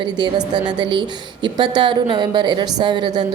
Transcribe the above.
ದೇವಸ್ಥಾನದಲ್ಲಿ 26 ನವೆಂಬರ್ 2000ದಂದು.